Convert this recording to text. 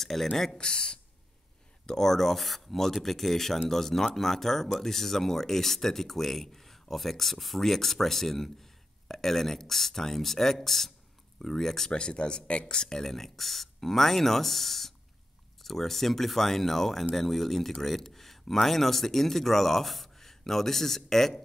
Ln x. The order of multiplication does not matter, but this is a more aesthetic way of re-expressing ln x times x. We re-express it as x ln x minus, so we're simplifying now and then we will integrate, minus the integral of, now this is x.